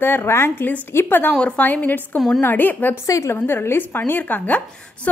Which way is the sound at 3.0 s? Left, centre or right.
Left.